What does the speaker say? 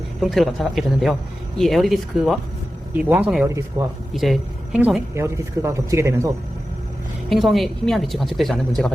형태로 나타나게 되는데요. 이 airy disk와 이 모항성의 airy disk와 이제 행성의 airy disk가 겹치게 되면서 행성의 희미한 빛이 관측되지 않는 문제가.